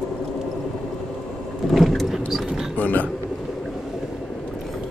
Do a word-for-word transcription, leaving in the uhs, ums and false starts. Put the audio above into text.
That was Una. Una.